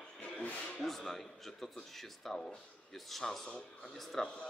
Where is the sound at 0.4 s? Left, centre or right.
Left.